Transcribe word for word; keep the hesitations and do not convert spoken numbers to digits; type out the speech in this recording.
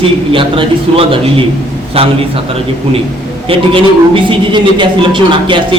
यात्रा जी सुरुवात झालेली आहे, सांगली, सातारा, जे पुणे, त्या ठिकाणी ओबीसीचे जे नेते असतील, लक्ष्मण हाके असतील.